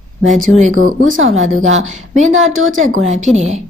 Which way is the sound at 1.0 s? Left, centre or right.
Right.